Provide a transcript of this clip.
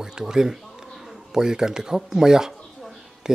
Turin pawi kan ti khawp mai a.